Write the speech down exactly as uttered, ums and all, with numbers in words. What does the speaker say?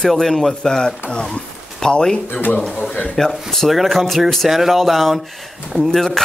Filled in with that um, poly. It will, okay. Yep. So they're gonna come through, sand it all down. And there's a